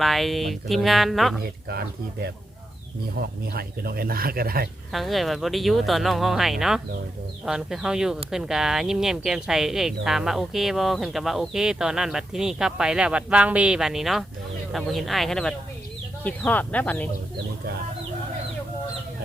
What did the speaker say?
ลายทีมงานเนาะ เป็นเหตุการณ์ที่แบบมีห้องมีไห้คือน้องแอนนาก็ได้ ทางเอื้อยบัดบ่ได้อยู่ตอนน้องห้องไห้เนาะ โดยโดย ตอนคือเฮาอยู่ก็ขึ้นก็ยิ้มแย้มแจ่มใสเอื้อยถามว่าโอเคบ่ขึ้นก็ว่าโอเค ตอนนั้นบัดที่นี่กลับไปแล้วบัดวางเบบัดนี้เนาะ โดย ถ้าบ่เห็นอ้ายเขาได้บัดคิดฮอดแล้วบัดนี้ โดยก็นี่ก็